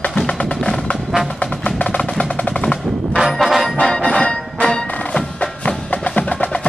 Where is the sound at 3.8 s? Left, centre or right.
Centre.